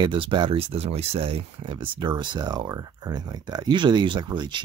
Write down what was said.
Those batteries, it doesn't really say if it's Duracell or anything like that. Usually they use like really cheap.